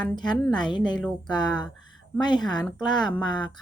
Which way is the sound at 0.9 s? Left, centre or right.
Centre.